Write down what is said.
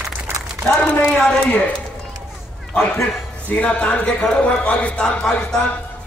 शर्म नहीं आ रही है। और फिर सीना तान के खड़े हुए पाकिस्तान पाकिस्तान।